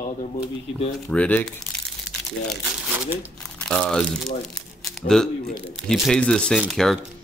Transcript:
Other movie he did? Riddick? Yeah, is it Riddick? Like early Riddick, he plays the same character.